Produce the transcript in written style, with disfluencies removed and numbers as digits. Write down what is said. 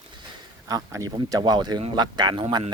เอาอันนี้ผมจะเว้าถึงหลักการของมัน